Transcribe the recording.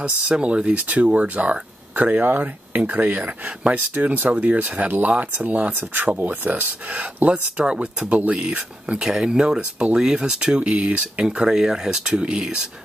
How similar these two words are, crear and creer. My students over the years have had lots and lots of trouble with this. Let's start with to believe. Okay, notice believe has two E's and creer has two E's.